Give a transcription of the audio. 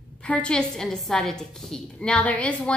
Purchased and decided to keep. Now there is one